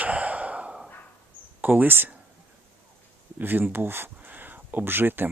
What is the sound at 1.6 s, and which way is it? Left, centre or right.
Speech, right.